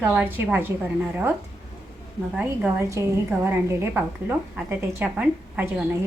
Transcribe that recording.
गवारची भाजी करणार आहोत. बघा, ही गवार आणलेली आहे पाव किलो. आता त्याची आपण भाजी करणार. ही.